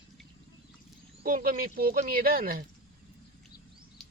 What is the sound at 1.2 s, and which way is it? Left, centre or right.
Speech, right.